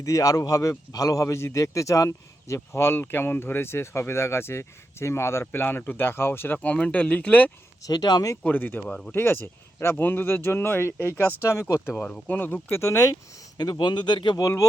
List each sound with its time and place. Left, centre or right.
0.0 s a man's voice: left
6.6 s speech: centre
7.8 s speech: left
8.4 s speech: left
8.9 s speech: centre
9.1 s a man's voice: left
11.9 s speech: centre
12.3 s speech: left
12.7 s speech: left
13.6 s speech: left
14.4 s speech: left